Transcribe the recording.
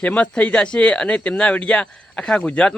Famous થઈ જશે અને તેમના વિડીયા આખા ગુજરાતમાં.